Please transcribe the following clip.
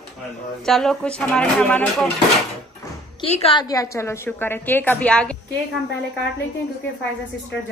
चलो कुछ हमारे मेहमानों को केक आ गया, चलो शुक्र है केक अभी आ गया। केक हम पहले काट लेते हैं क्योंकि फायजा सिस्टर।